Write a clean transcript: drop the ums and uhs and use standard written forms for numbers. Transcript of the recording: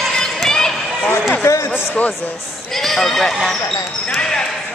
What school is this? Oh, Gretna.